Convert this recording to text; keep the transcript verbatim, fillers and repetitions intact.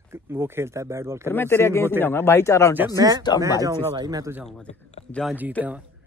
वो खेलता है बैट बॉल। फिर मैं तेरे अगेंस्ट नहीं जाऊंगा भाई, चाह रहा हूं मैं मैं जाऊंगा भाई, मैं तो जाऊंगा, देख जहाँ जीते हैं।